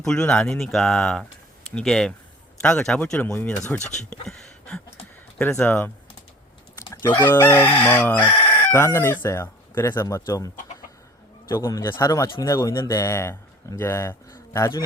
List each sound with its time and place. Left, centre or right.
0.0 s speech: centre
3.9 s a sound: centre
5.5 s chicken: left
7.0 s chicken: left
9.2 s speech: left
11.5 s speech: left